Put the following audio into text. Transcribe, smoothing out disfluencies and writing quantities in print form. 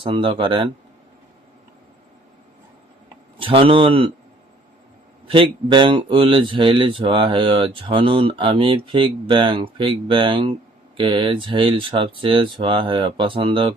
পছন্দ করেন। 저는 빅뱅을 제일 좋아해요. 저는 আমি, 빅뱅কে 제일 সবচেয়ে, 좋아해요 পছন্দ।